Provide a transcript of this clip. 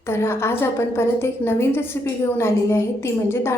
तर आज आपण परत एक नवीन रेसिपी घेऊन आलेली आहे, ती म्हणजे डाळ.